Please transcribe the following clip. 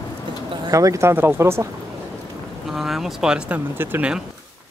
Kan du ikke ta en trall for oss, da? Nei, jeg må spare stemmen til turneen.